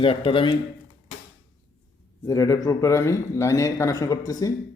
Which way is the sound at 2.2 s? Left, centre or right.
Centre.